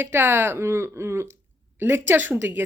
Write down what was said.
একটা লেকচার শুনতে গিয়েছিলাম।